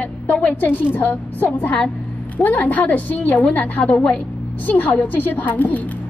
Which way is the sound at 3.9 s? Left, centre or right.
Centre.